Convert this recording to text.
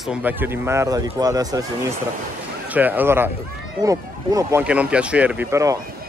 Un vecchio di merda di qua a destra e a sinistra. Cioè, allora, uno può anche non piacervi, però.